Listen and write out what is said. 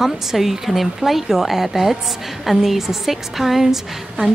Pump so you can inflate your airbeds, and these are £6. And